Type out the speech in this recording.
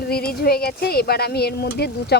Release হয়ে গেছে। এবার আমি এর মধ্যে 2 চামচ।